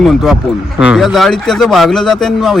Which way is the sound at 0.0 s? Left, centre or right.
Centre.